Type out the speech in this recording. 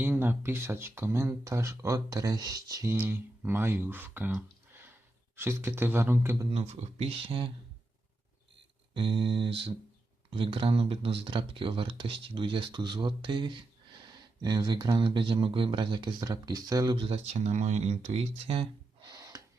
I napisać komentarz o treści majówka. Wszystkie te warunki będą w opisie. Wygraną będą zdrapki o wartości 20 zł. Wygrany będzie mógł wybrać, jakie zdrapki chce, lub zdać się na moją intuicję.